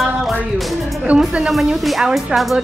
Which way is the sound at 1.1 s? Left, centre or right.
Right.